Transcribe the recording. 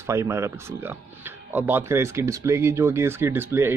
5 megapixel का। और बात करें इसकी डिस्प्ले की, जो कि इसकी डिस्प्ले।